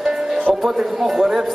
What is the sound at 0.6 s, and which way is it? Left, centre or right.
Speech, centre.